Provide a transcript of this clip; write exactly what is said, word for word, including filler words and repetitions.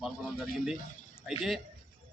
పాల్గొనడం జరిగింది. అయితే.